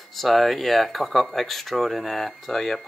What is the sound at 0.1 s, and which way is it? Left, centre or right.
Speech, centre.